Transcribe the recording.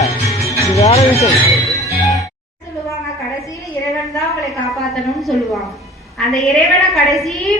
இது வேற விஷயம். சொல்லுவாங்க, கடைசியில இறைவன் தான் உங்களை காப்பாத்தணும்னு சொல்லுவாங்க. அந்த இறைவனை கடைசி.